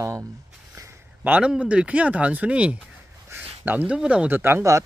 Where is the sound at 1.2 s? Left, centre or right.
Centre.